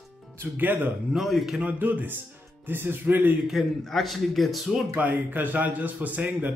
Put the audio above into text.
together. No, you cannot do this. This is really, you can actually get sued by Kajal just for saying that.